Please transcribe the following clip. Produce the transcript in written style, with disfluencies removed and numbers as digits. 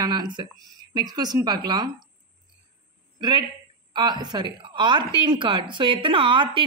Answer. Next question பார்க்கலாம். Artin card. So எத்தனை ஆர்டின்